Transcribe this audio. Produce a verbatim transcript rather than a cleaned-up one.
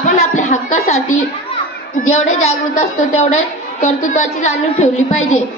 आपण आपल्या हक्कासाठी जेवढे जागृत असतो तेवढे कर्तृत्वाची जाणीव ठेवली पाहिजे.